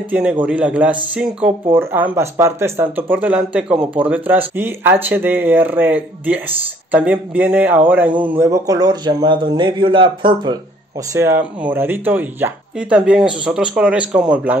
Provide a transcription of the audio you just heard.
Tiene Gorilla Glass 5 por ambas partes, tanto por delante como por detrás, y HDR10. También viene ahora en un nuevo color llamado Nebula Purple, o sea, moradito y ya. Y también en sus otros colores como el blanco.